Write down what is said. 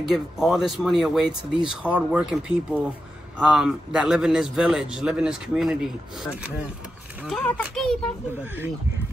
Give all this money away to these hardworking people that live in this village, live in this community.